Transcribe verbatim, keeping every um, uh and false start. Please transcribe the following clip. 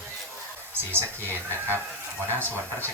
ศรีสะเกษนะครับ หัวหน้าส่วนราช